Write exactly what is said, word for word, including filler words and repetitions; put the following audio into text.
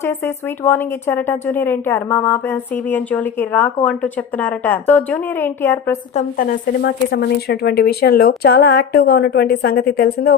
చేసి sweet warning ఇచ్చారట junior NTR. మామా సిబిఎన్ జోలికి రాకు అంటూ చెప్తున్నారట. సో జూనియర్ ఎన్టీఆర్ ప్రస్తుతం తన సినిమాకి సంబంధించినటువంటి విషయంలో చాలా యాక్టివ్ గా ఉన్నటువంటి సంగతి తెలిసిందే.